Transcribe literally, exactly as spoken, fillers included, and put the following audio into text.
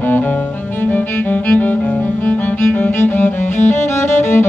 (no speech)